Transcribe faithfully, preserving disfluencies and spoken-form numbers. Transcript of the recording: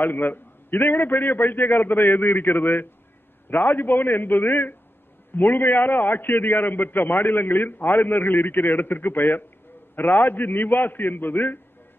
ஆளுநர். இதை விட பெரிய பைத்தியக்காரத்தனம் எது இருக்கிறது? ராஜ்பவன் என்பது முழுமையான ஆட்சி அதிகாரம் பெற்ற மாநிலங்களின் ஆளுநர்கள் இருக்கிற இடத்திற்கு பெயர். ராஜ் நிவாஸ் என்பது